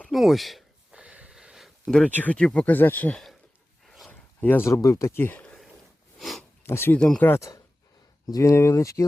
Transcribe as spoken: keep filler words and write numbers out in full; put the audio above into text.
Ну ось. До речі, хотів показати, що я зробив такі на свій домкрат дві невеличкі.